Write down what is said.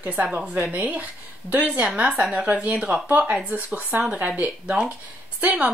Que ça va revenir. Deuxièmement, ça ne reviendra pas à 10% de rabais. Donc, c'est le moment.